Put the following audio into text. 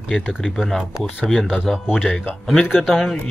के तकरीबन आपको सभी अंदाज़ा हो जाएगा। उम्मीद करता हूँ।